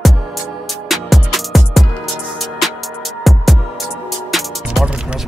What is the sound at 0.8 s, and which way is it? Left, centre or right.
Music, centre.